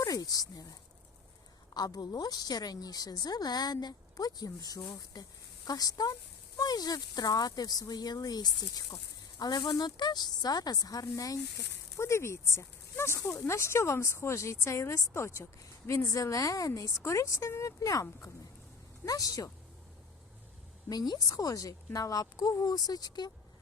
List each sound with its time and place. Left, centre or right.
0.0 s speech: left
1.7 s a woman's voice: left
11.9 s a woman's voice: left
20.9 s speech: left